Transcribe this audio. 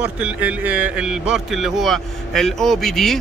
ال port اللي هو ال OBD.